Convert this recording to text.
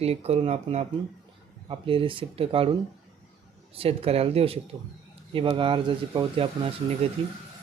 Click करून आपण आपली रिसिप्ट काढून शेतकऱ्याला देऊ शकतो. हे बघा, अर्जाची पावती आपण अशी निघती.